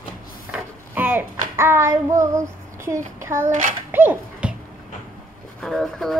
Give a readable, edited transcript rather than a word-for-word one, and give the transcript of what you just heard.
And I will choose color pink. I will color.